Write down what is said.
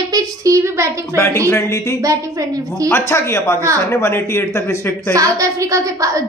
Pitch थी भी batting friendly थी, बैटिंग फ्रेंडली थी। अच्छा किया पाकिस्तान ने 188 तक रिस्ट्रिक्ट कर। साउथ अफ्रीका के।